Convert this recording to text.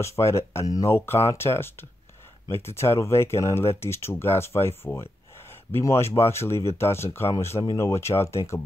Fight a no contest? Make the title vacant and let these two guys fight for it. Be Marsh Boxer, leave your thoughts and comments. Let me know what y'all think about.